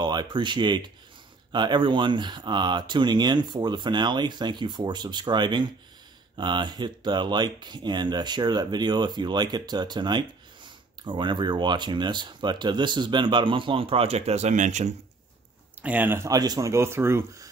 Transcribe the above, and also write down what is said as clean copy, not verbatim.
I appreciate everyone tuning in for the finale. Thank you for subscribing. Hit the like and share that video if you like it tonight or whenever you're watching this. But this has been about a month-long project, as I mentioned. And I just want to go through